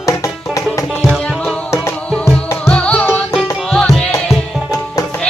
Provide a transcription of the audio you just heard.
তুমি এমন করে।